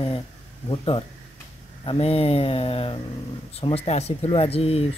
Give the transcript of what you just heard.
Voter ଆମେ ସମସ୍ତେ ଆସିଥିଲୁ ଆଜି।